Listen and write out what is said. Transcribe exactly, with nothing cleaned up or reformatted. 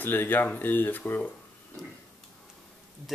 Ligan i I F K i år?